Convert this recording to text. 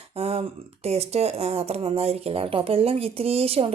Taste അത്ര നന്നായിരിക്കില്ല കേട്ടോ. അപ്പോൾ എല്ലാം ഇത്തിരീശെ.